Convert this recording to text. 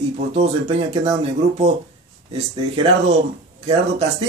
Y por todo su empeño aquí andado en el grupo, Gerardo Castillo.